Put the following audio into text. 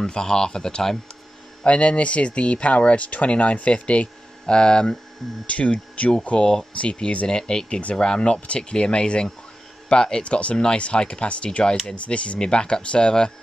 For half of the time. And then this is the PowerEdge 2950, two dual core CPUs in it, 8 gigs of RAM, not particularly amazing, but it's got some nice high capacity drives in. So this is my backup server.